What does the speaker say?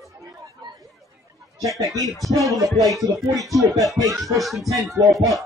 Check that gain of 12 on the play to the 42 of Bethpage, 1st and 10, Floral Park.